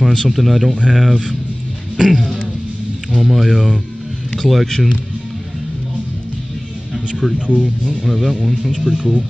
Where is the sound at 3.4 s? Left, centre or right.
Centre.